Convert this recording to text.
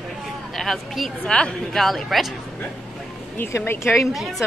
It has pizza and garlic bread. You can make your own pizza.